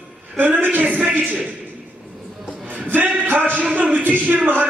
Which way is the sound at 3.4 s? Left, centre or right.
Right.